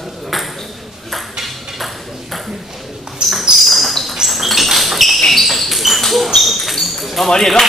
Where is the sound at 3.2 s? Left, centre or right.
Right.